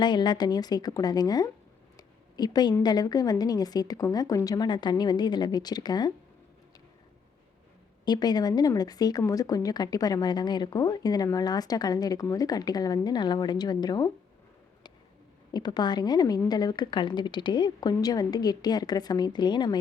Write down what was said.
எல்லா தண்ணியும் சேர்க்கக்கூடாதுங்க. இப்போ இந்த அளவுக்கு வந்து நீங்கள் சேர்த்துக்கோங்க. கொஞ்சமாக நான் தண்ணி வந்து இதில் வச்சுருக்கேன். இப்போ இதை வந்து நம்மளுக்கு சேர்க்கும் போது கொஞ்சம் கட்டி படுற மாதிரி தாங்க இருக்கும். இதை நம்ம லாஸ்ட்டாக கலந்து எடுக்கும்போது கட்டிகள் வந்து நல்லா உடஞ்சி வந்துடும். இப்போ பாருங்கள், நம்ம இந்த அளவுக்கு கலந்து விட்டுட்டு கொஞ்சம் வந்து கெட்டியாக இருக்கிற சமயத்துலேயே நம்ம